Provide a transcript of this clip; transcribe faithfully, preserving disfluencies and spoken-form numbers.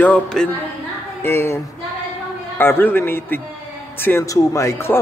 Jumping, and I really need to tend to my clothes.